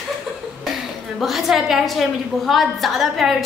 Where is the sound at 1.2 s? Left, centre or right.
Centre.